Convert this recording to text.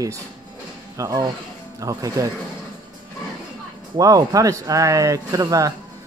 Uh-oh. Okay, good. Whoa, punish. I could have.